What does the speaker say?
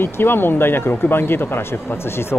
行きは問題なく6番ゲートから出発しそ